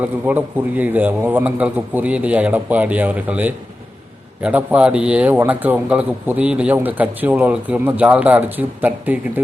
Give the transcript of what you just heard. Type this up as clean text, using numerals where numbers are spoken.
கூட புரியல, உங்களுக்கு புரியலையா எடப்பாடி அவர்களே? எடப்பாடியே உங்களுக்கு புரியலையா? உங்கள் கட்சி உள்ளவர்களுக்கு ஜால்ரா அடித்து தட்டிக்கிட்டு.